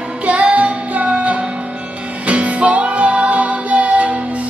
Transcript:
Can't go for all this.